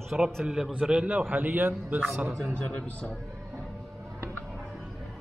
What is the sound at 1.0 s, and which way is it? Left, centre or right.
A man's voice, right.